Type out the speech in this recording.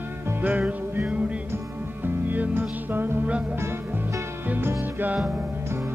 There's beauty in the sunrise, in the sky.